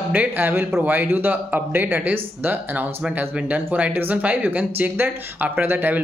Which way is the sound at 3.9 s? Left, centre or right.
Right.